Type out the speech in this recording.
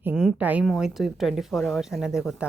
ಹೆಂಗೆ ಟೈಮ್ ಹೋಯ್ತು 24 ಅವರ್ಸ್ ಅನ್ನೋದೇ ಗೊತ್ತಾಗ.